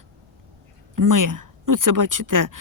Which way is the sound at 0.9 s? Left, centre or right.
Right.